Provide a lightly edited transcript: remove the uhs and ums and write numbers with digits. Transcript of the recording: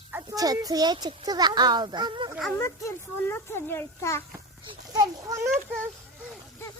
Çatıya çıktı ve aldı. Ama telefonu kırıldı. Telefonu.